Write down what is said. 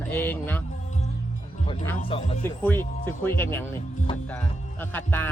เองเนาะ คนที่สอง สิคุยกันหยังนี่ ขัดตา เอาขัดตา